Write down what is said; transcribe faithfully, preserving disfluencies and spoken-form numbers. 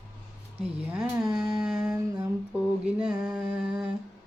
Ayan, ang pogi na.